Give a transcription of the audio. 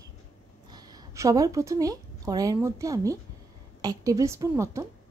সবার প্রথমে কড়াইয়ের মধ্যে আমি 1 টেবিল স্পুন মতন